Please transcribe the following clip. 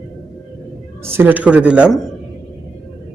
Select করে দিলাম।